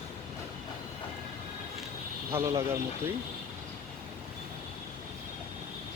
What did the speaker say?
ভালো লাগার মতোই।